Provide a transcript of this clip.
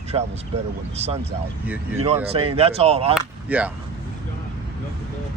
Travels better when the sun's out. You know what I'm saying? That's all I'm. Yeah.